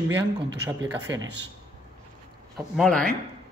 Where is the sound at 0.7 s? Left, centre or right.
Centre.